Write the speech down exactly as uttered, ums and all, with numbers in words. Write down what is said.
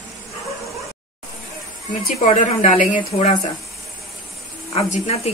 मिर्ची पाउडर हम डालेंगे थोड़ा सा, आप जितना तीखा।